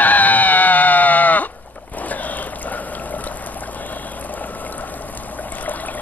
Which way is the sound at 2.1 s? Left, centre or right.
Left.